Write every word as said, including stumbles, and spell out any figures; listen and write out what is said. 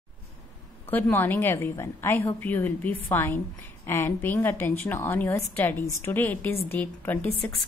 Good morning everyone. I hope you will be fine and paying attention on your studies. Today it is date twenty-six.